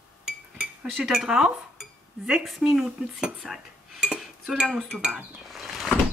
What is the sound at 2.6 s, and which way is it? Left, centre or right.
Speech, right.